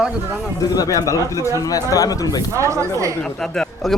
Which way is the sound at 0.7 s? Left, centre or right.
Left.